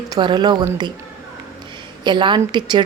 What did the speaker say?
త్వరలో ఉంది. ఎలాంటి చెడు.